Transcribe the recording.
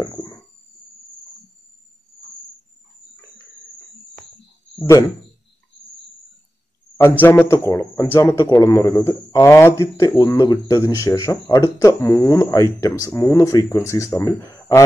നൽകുന്നു. Then അഞ്ചാമത്തെ column എന്ന് പറയുന്നത് ആദ്യത്തെ ഒന്ന് വിട്ടതിന് ശേഷം അടുത്ത മൂന്ന് ഐറ്റംസ്, മൂന്ന് ഫ്രീക്വൻസീസ് തമ്മിൽ.